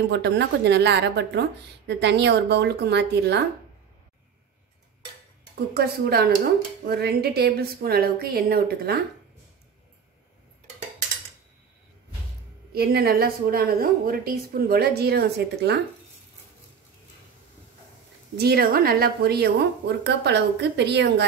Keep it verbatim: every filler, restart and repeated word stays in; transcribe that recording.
போட்டோம்னா கொஞ்சம் நல்லா அரைப்பட்டுரும். இதை தனியாக ஒரு பவுலுக்கு மாற்றிடலாம். குக்கர் சூடானதும் ஒரு ரெண்டு டேபிள் ஸ்பூன் அளவுக்கு எண்ணெய் விட்டுக்கலாம். எண்ணெய் நல்லா சூடானதும் ஒரு டீஸ்பூன் போல் ஜீரகம் சேர்த்துக்கலாம். ஜீரகம் நல்லா பொரியவும் ஒரு கப் அளவுக்கு பெரிய வெங்காயம்.